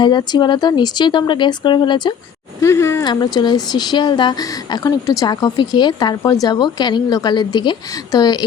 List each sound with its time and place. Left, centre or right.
0.0 s speech: centre